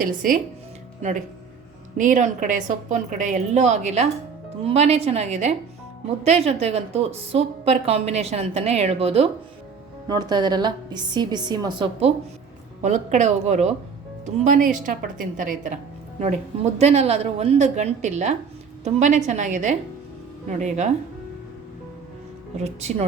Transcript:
ತಿಳಿಸಿ. ನೋಡಿ, ನೀರೊಂದು ಕಡೆ, ಸೊಪ್ಪೊಂದು ಕಡೆ, ಎಲ್ಲೂ ಆಗಿಲ್ಲ. ತುಂಬಾ ಚೆನ್ನಾಗಿದೆ. ಮುದ್ದೆ ಜೊತೆಗಂತೂ ಸೂಪರ್ ಕಾಂಬಿನೇಷನ್ ಅಂತಲೇ ಹೇಳ್ಬೋದು. ನೋಡ್ತಾ ಇದ್ದೀರಲ್ಲ, ಬಿಸಿ ಬಿಸಿ ಮಸೊಪ್ಪು. ಹೊಲದ ಕಡೆ ಹೋಗೋರು ತುಂಬಾ ಇಷ್ಟಪಟ್ಟು ತಿಂತಾರೆ ಈ ಥರ. ನೋಡಿ, ಮುದ್ದೆನಲ್ಲಾದರೂ ಒಂದು ಗಂಟಿಲ್ಲ, ತುಂಬಾ ಚೆನ್ನಾಗಿದೆ. ನೋಡಿ, ಈಗ ರುಚಿ ನೋಡಿ.